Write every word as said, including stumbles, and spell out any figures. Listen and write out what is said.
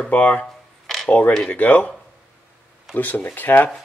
Bar all ready to go. Loosen the cap.